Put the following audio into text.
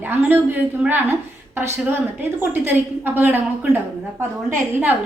അങ്ങനെ ഉപയോഗിക്കുമ്പോഴാണ് പ്രഷർ വന്നിട്ട് ഇത് പൊട്ടിത്തെറിക്കും, അപകടങ്ങളൊക്കെ ഉണ്ടാകുന്നത്. അപ്പോൾ അതുകൊണ്ട് എല്ലാവരും